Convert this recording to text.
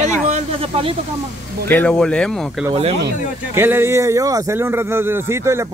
¿Qué dijo él de ese palito, cama? Que lo volemos, que lo volemos. ¿Qué le dije yo? Hacerle un redondocito y le